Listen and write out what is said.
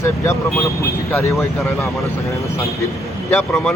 साहेब ज्याप्रमाणे पुढची कार्यवाही करायला आम्हाला सगळ्यांना सांगतील त्याप्रमाणे.